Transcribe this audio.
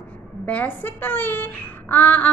Basically,